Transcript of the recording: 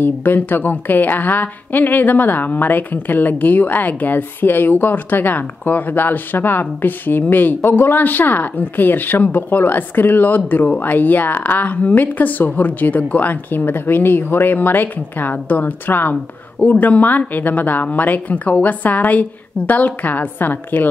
Pentagonka ee ahaa in ciidamada Mareykanka la geeyo aagaas si ay uga hortagaan kooxda Al-Shabaab bishii May. Ogolaanshaha in ka yar 500 oo askari loo diro ayaa ah mid kasoo horjeeda go-aankii madaxweynihii hore ee Mareykanka Donald Trump uu dhammaan ciidamada Mareykanka uga saaray dalka sanadkii.